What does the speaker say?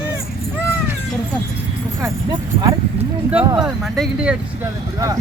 மண்டை கிண்டே அடிச்சுக்காத.